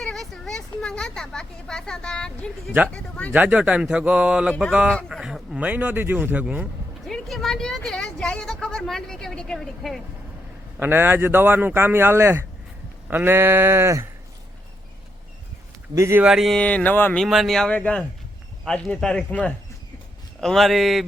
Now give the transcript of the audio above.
વેસ્ટમાં ગાતા, બાકી પાછા તા ઝીણકી ઝીણકી તે તો જાજો ટાઈમ થઈ ગયો, લગભગ મહિનો દી જેવું થઈ ગયું. ઝીણકી માંડવી હતી, જઈએ તો ખબર માંડવી કેવડી કેવડી થઈ. અને આજે દવાનું કામ હાલે અને બીજી વાળી નવા મહેમાની આવે ગા આજની તારીખમાં અમારી.